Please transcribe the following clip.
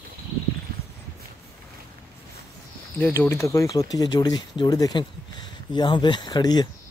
ये जोड़ी तक कोई खलोती है, जोड़ी जोड़ी देखें यहाँ पे खड़ी है।